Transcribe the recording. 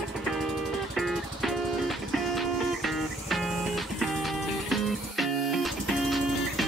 (no speech)